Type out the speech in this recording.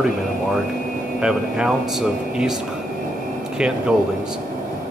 30-minute mark. I have an ounce of East Kent Goldings.